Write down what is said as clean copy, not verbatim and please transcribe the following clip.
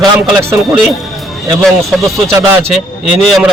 গ্রাম collection করি এবং সদস্য চাঁদা আছে, এ নিয়ে আমরা।